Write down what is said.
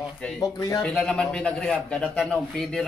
Kay Bok rehab. Pila naman mi nagrehab kada tanom pwede.